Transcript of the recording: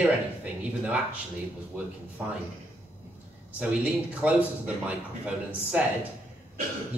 Anything, even though actually it was working fine. So he leaned closer to the microphone and said he